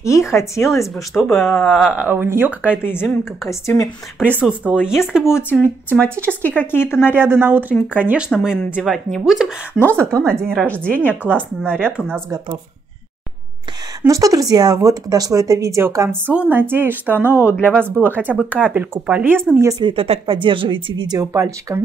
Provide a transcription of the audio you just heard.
И хотелось бы, чтобы у нее какая-то изюминка в костюме присутствовала. Если будут тематические какие-то наряды на утренник, конечно, мы надевать не будем, но зато на день рождения классный наряд у нас готов. Ну что, друзья, вот подошло это видео к концу. Надеюсь, что оно для вас было хотя бы капельку полезным. Если это так, поддерживайте видео пальчиком.